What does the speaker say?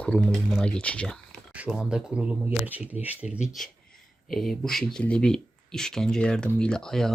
Kurulumuna geçeceğim. Şu anda kurulumu gerçekleştirdik. Bu şekilde bir işkence yardımıyla ayağı.